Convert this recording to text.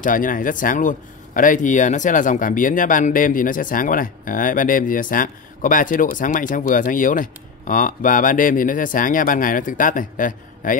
Trời như này rất sáng luôn. Ở đây thì nó sẽ là dòng cảm biến nhá, ban đêm thì nó sẽ sáng các bạn này. Đấy, ban đêm thì nó sáng. Có 3 chế độ: sáng mạnh, sáng vừa, sáng yếu này. Đó, và ban đêm thì nó sẽ sáng nha, ban ngày nó tự tắt này. Đây. Đấy.